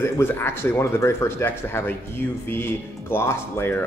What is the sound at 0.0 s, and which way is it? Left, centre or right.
Speech, left.